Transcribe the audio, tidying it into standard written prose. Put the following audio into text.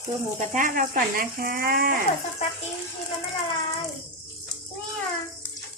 ดูหมูกระทะเราก่อนนะคะ เปิดสักแป๊บดีทีมันไม่ละลาย เนี่ย